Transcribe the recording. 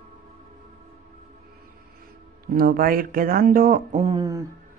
Nos va a ir quedando un